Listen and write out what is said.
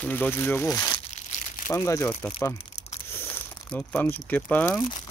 오늘 넣어주려고 빵 가져왔다. 빵. 너 빵 줄게, 빵.